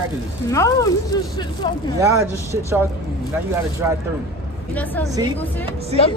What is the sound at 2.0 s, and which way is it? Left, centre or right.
Speech, centre.